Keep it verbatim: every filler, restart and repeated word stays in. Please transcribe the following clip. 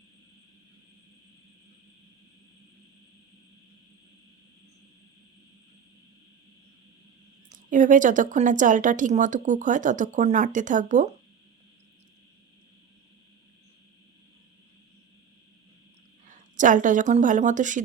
এভাবে যতক্ষণ না চালটা ঠিকমতো কুক হয় ততক্ষণ নাড়তে থাকবো। চালটা যখন ভালো মতো সিদ্ধ